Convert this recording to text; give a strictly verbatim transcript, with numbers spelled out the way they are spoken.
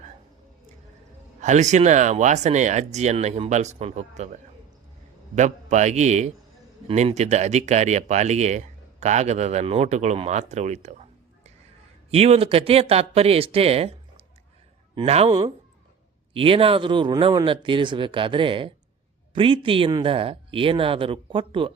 ಹಲಸಿನ ವಾಸನೆ ಅಜ್ಜಿಯನ್ನು ಹಿಂಬಾಲಿಸ್ಕೊಂಡು ಹೋಗ್ತದೆ. ಬೆಪ್ಪಾಗಿ ನಿಂತಿದ್ದ ಅಧಿಕಾರಿಯ ಪಾಲಿಗೆ ಕಾಗದದ ನೋಟುಗಳು ಮಾತ್ರ ಉಳಿತವೆ. ಈ ಒಂದು ಕಥೆಯ ತಾತ್ಪರ್ಯ ಇಷ್ಟೇ, ನಾವು ಏನಾದರೂ ಋಣವನ್ನು ತೀರಿಸಬೇಕಾದ್ರೆ ಪ್ರೀತಿಯಿಂದ ಏನಾದರೂ ಕೊಟ್ಟು.